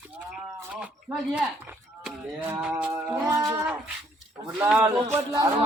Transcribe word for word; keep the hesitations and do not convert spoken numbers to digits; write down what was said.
હા, ઓ. શું છે? લે. પોપટલાલ. પોપટલાલ.